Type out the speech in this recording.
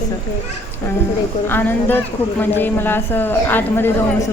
आनंदच खूप, म्हणजे मला असं आतमध्ये जाऊन असं.